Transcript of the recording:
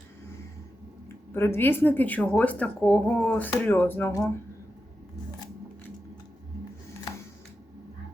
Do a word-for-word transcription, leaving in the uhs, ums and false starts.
Предвісники чогось такого серйозного.